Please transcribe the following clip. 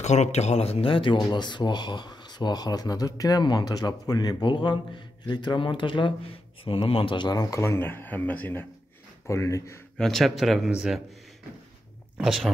Korobka holatida, devorlar suvoq holatida turibdi, montajlar polniy bo'lgan, elektromontajlar, suvni montajlar ham qilingan hammasini polniy. Bu chap tarafimizda oshxona.